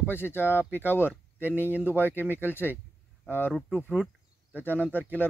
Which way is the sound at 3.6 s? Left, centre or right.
Centre.